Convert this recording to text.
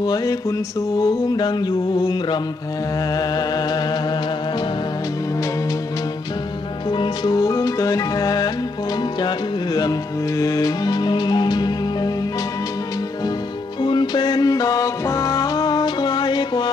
วยคุณสูงดังยูงรำแพน คุณสูงเกินแขนผมจะเอื้อมถึง คุณเป็นดอกฟ้าไกลกว่า